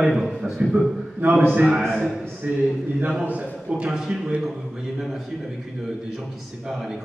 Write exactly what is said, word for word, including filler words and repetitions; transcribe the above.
Parce que... Non, mais c'est, c'est, c'est évidemment, ça, aucun film, vous voyez, quand vous voyez même un film avec une, des gens qui se séparent à l'écran.